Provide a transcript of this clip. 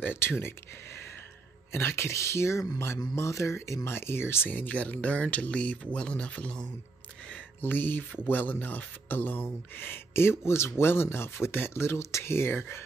That tunic. And I could hear my mother in my ear saying, you got to learn to leave well enough alone. Leave well enough alone. It was well enough with that little tear.